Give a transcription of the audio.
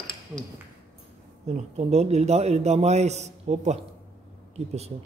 Então ele dá mais... Opa! Aqui, pessoal.